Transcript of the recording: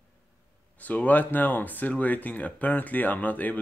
So right now I'm still waiting. Apparently I'm not able